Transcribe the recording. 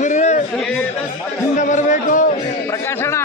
ಹಿಂದೆ ಬರಬೇಕು. ಪ್ರಕಾಶನ.